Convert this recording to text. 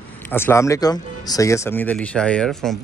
Assalamu alaikum, Syed Sameed Ali Shah here from